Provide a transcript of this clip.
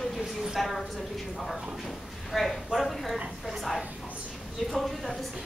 Gives you better representation of our function. All right, what have we heard for this eye decomposition? They've told you that this